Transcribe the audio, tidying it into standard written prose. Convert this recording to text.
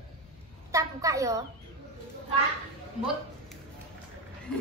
Kita buka yo. Kak, Mbut.